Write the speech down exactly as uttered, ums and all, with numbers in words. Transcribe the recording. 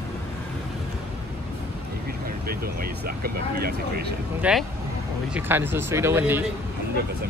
你必须看 replay 这种意思啊，根本不一样 situation。 OK，我们去看是谁的问题。 Hundred percent.